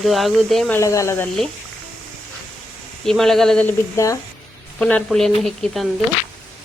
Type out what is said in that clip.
ಇದು ಆಗುವುದೇ ಮಳೆಗಾಲದಲ್ಲಿ. ಈ ಮಳೆಗಾಲದಲ್ಲಿ ಬಿದ್ದ ಪುನರ್ಪುಳಿಯನ್ನು ಹೆಕ್ಕಿ ತಂದು.